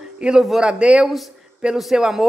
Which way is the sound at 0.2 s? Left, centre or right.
Centre.